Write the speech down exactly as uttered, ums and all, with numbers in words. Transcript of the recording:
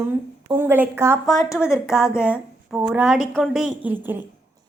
உங்களை காப்பாற்றுவதற்காக போராடிக்கொண்டே இருக்கிறேன்.